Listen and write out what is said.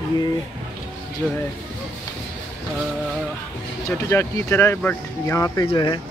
ये जो है चटुचाक की तरह है, बट यहाँ पे जो है।